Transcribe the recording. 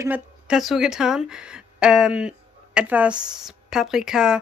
Mit dazu getan. Etwas Paprika.